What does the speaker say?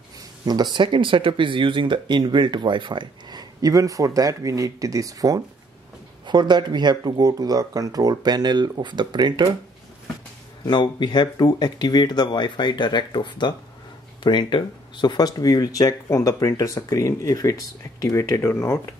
Now the second setup is using the inbuilt Wi-Fi. Even for that we need this phone. For that we have to go to the control panel of the printer. Now we have to activate the Wi-Fi Direct of the printer. So first we will check on the printer screen if it's activated or not.